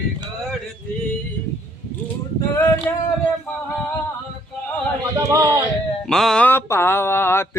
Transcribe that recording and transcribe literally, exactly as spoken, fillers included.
ગઢથી ઉતર્યા રે મહાકાળી. માં પાવા.